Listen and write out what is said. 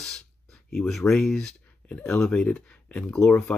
He was raised and elevated and glorified.